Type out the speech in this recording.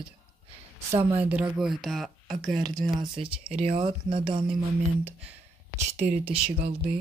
Самое дорогое это АКР-12 Riot на данный момент. 4000 голды.